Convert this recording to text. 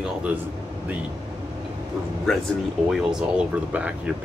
All the resiny oils all over the back of your